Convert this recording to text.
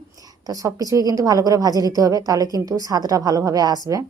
তো সব কিছুই কিন্তু ভালো করে ভাজে নিতে হবে, তাহলে কিন্তু স্বাদটা ভালোভাবে আসবে।